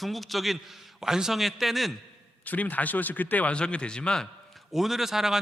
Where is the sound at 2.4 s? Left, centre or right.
Left.